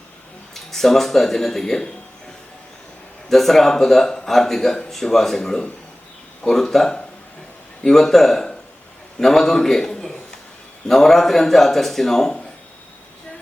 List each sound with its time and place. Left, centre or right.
0.5 s speech: centre
3.2 s a man's voice: centre